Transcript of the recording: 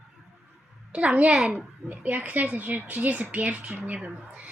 Czy tam, nie wiem, jak chcecie, czy 31, nie wiem.